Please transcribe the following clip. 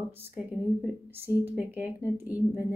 Gegenüber sieht, begegnet ihm, wenn